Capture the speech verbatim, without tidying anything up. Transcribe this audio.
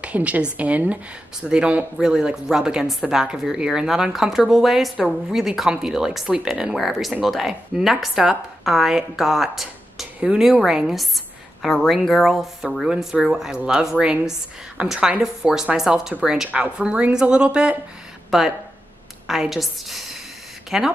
Pinches in, so they don't really like rub against the back of your ear in that uncomfortable way. So they're really comfy to like sleep in and wear every single day. Next up, I got two new rings. I'm a ring girl through and through. I love rings. I'm trying to force myself to branch out from rings a little bit, but I just can't help.